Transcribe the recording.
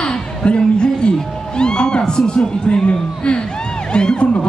และยังมีให้อีก เอาแบบสนุกๆอีกเพลงหนึ่ง อยากให้ทุกคนแบบว่า